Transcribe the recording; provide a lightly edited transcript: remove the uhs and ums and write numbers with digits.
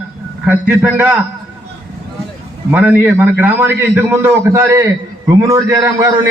ఖచ్చితంగా మన గ్రామానికి ఇంతకు ముందు ఒకసారి గుమ్మనూరు జయరాం గారు.